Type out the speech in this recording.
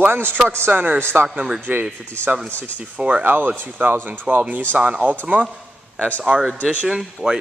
Lenz Truck Center, stock number J5764L, a 2012 Nissan Altima SR Edition, white.